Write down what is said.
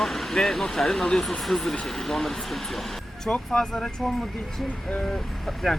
Ve noterden alıyorsunuz hızlı bir şekilde. Onda bir sıkıntı yok. Çok fazla araç olmadığı için yani.